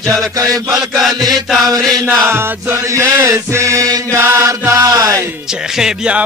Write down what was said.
جلکۍ بل کلی تاورینا زون یې سینګار دی. چې خې بیا.